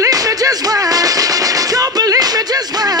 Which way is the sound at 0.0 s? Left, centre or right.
Right.